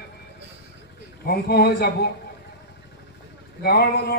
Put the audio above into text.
ধ্বংস হৈ যাব। গাঁৱৰ মানুহৰ।